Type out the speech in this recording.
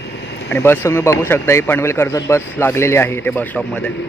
आणि बस तुम्ही बघू शकता, ही पनवेल कर्जत बस लागलेली आहे इथे बस स्टॉपमध्ये.